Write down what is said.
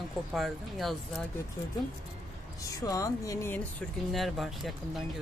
Kopardım, yazlığa götürdüm. Şu an yeni yeni sürgünler var, yakından.